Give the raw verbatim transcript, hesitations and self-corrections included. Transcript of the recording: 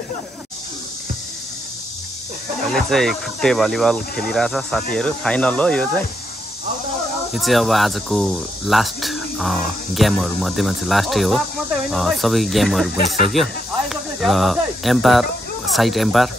अहिले चाहिँ खुट्टे भलिबल खेलिरहेछ साथीहरू, फाइनल हो यो चाहिँ। यो चाहिँ अब आजको लास्ट गेमहरू मध्येमा चाहिँ लास्टै हो। सबै गेमहरू भइसक्यो र empire side empire.